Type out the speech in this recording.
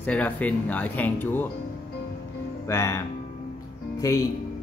Seraphim ngợi khen Chúa. Và khi